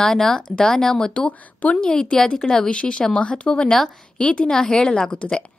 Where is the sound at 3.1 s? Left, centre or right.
Left.